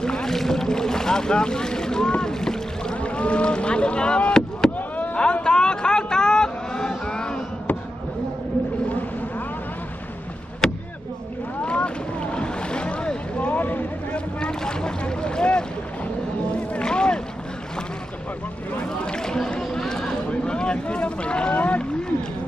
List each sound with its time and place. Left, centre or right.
0.0 s boat: centre
3.0 s speech: left
4.8 s a sound: left
5.1 s vehicle: centre
10.6 s a sound: centre
11.6 s boat: left
14.3 s boat: centre
16.7 s vehicle: centre
18.7 s a sound: centre
21.5 s boat: left